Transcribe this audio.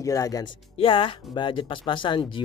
Juragans. Ya, budget pas-pasan.